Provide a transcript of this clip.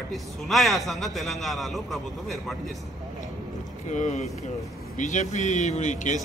సునాయాసంగా తెలంగాణలో ప్రభుత్వం ఏర్పాటు చేసింది. బీజేపీ ఇప్పుడు ఈ కేసీఆర్.